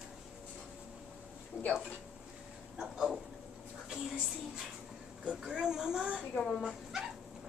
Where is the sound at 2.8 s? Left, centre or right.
Centre.